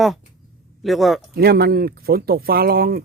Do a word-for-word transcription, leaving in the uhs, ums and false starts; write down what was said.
เรียกว่า เนี่ยมันฝนตกฟ้าร้อง